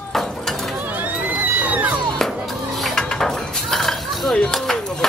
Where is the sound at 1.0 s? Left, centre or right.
Right.